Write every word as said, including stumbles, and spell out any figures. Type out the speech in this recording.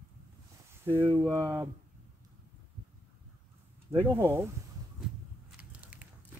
To uh, dig a hole.